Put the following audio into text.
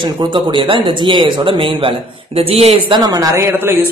கொடுக்கக்கூடியதான் இந்த GIS ஓட main வேலை. இந்த GIS தான் நம்ம நிறைய இடத்துல யூஸ்.